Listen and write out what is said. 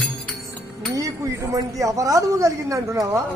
నీకు ఇటువంటి అపరాధము కలిగింది అంటున్నావా?